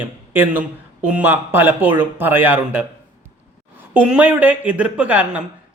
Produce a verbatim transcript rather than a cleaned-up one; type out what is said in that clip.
എന്നും ഉമ്മ പലപ്പോഴും പറയാറുണ്ട്. ഉമ്മയുടെ എതിർപ്പ് കാരണം.